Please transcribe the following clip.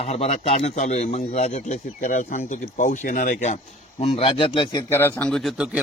हरभरा काढणं चालू आहे. मग राज्यातल्या शेतकऱ्याला सांगतो की पाऊस येणार आहे का, म्हणून राज्यातल्या शेतकऱ्याला सांगू इच्छितो की.